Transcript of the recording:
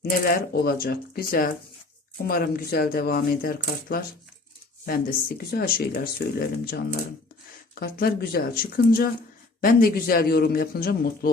Neler olacak? Güzel. Umarım güzel devam eder kartlar. Ben de size güzel şeyler söylerim canlarım. Kartlar güzel çıkınca, ben de güzel yorum yapınca mutlu.